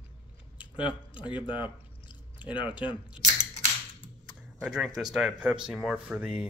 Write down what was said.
Yeah, I give that 8 out of 10. I drink this Diet Pepsi more for the